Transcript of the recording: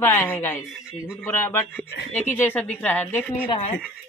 आए हैं गाइस, झूठ बोल रहा है बट एक ही जैसा दिख रहा है, देख नहीं रहा है।